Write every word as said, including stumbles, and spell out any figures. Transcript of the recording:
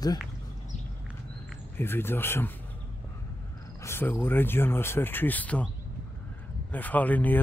I video sam sve uređeno, sve čisto, ne fali ni